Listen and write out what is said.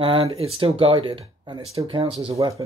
And it's still guided, and it still counts as a weapon.